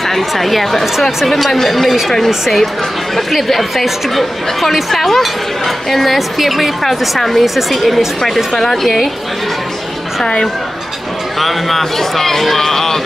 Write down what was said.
Fanta, yeah, but so with my minestrone soup, got a little bit of vegetable cauliflower in there. So you're really proud of Sam, he's just eating this bread as well, aren't you? So. I'm a master.